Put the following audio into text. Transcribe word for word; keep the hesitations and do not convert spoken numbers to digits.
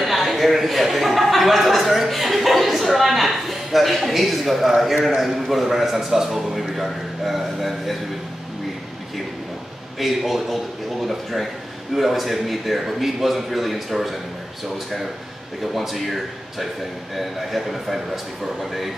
Aaron, yeah, thank you. You want to tell the story? Sure, why not? Uh, ages ago, uh, Aaron and I, we would go to the Renaissance Festival when we were younger, uh, and then as we would, we became, you know, old, old, old enough to drink, we would always have mead there, but mead wasn't really in stores anywhere, so it was kind of like a once a year type thing. And I happened to find a recipe for it one day.